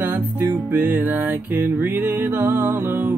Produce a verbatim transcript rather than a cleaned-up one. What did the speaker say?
Not stupid, I can read it all over.